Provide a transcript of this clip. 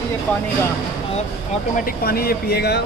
ये पानी का और ऑटोमेटिक पानी ये पिएगा।